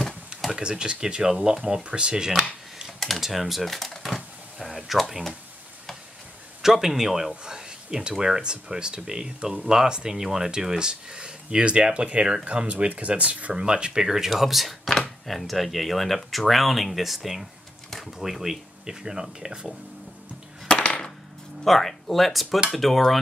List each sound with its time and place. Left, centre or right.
0.6 s speech: right
3.2 s speech: centre
3.7 s typewriter: centre
6.6 s speech: centre
14.0 s speech: centre
17.8 s a sound: centre
18.2 s speech: centre
20.6 s music: left
21.6 s speech: centre